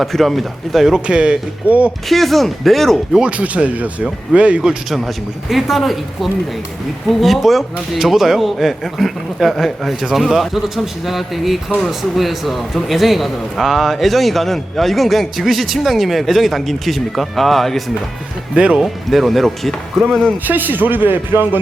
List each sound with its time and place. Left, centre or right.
0.0 s a man's voice: centre
0.9 s speech: right
2.0 s a man's voice: centre
3.2 s speech: right
4.9 s a man's voice: centre
18.5 s speech: right
18.8 s a man's voice: centre
20.4 s a man's voice: right